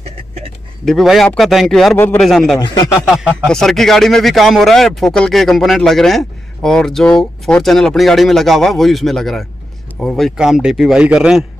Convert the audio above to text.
DP भाई आपका thank you यार, बहुत परेशान था मैं। तो सर की गाड़ी में भी काम हो रहा है, फोकल के कंपोनेंट लग रहे हैं और जो 4 चैनल अपनी गाड़ी में लगा हुआ है वही उसमें लग रहा है, और वही काम डीपी भाई कर रहे हैं।